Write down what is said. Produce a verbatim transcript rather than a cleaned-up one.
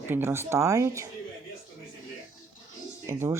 Підростають і дуже.